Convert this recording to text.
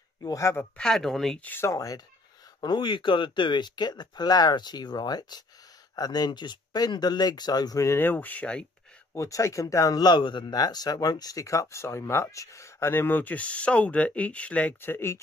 You'll have a pad on each side, and all you've got to do is get the polarity right and then just bend the legs over in an L shape. We'll take them down lower than that so it won't stick up so much, and then we'll just solder each leg to each